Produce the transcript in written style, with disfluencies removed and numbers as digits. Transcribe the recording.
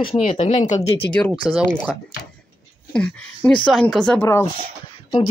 Не это, глянь, как дети дерутся за ухо. Мисанька забрал у